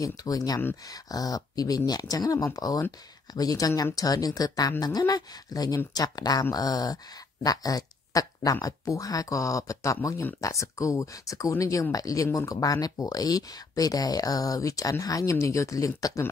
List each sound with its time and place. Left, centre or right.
0.0 s speech: left